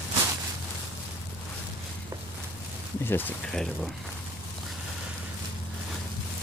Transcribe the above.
It's just incredible.